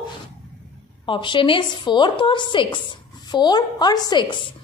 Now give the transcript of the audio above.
Option is fourth or sixth? 4 or 6?